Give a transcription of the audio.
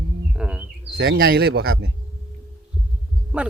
เออ แสงใหญ่เลยบ่ครับนี่ มัน